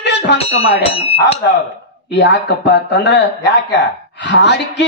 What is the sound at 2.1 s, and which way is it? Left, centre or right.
A man's voice, left.